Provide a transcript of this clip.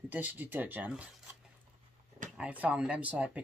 dish detergent. I found them, so I picked.